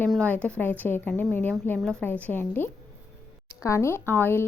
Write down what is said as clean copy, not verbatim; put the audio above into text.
ఫ్లేమ్లో అయితే ఫ్రై చేయకండి, మీడియం ఫ్లేమ్లో ఫ్రై చేయండి. కానీ ఆయిల్.